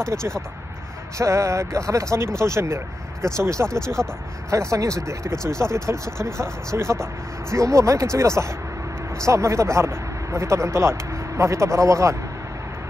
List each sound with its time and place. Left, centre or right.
1.1 s speech: right
3.6 s speech: centre
4.5 s speech: right